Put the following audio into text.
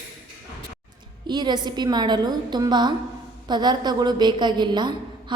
ಈ ರೆಸಿಪಿ ಮಾಡಲು ತುಂಬ ಪದಾರ್ಥಗಳು ಬೇಕಾಗಿಲ್ಲ.